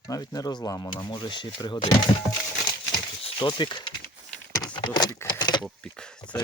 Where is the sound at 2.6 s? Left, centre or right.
Left.